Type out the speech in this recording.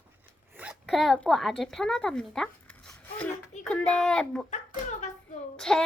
그래갖고 아주 편하답니다. 근데 뭐, 딱 들어갔어. 제